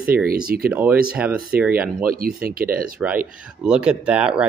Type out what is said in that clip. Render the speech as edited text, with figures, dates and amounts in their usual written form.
Theories. You can always have a theory on what you think it is, right? Look at that right.